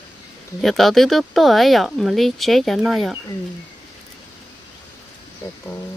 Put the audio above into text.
Giờ tao tứ tứ tuổi ấy ạ, mà đi chế cho nó ạ. Ừ.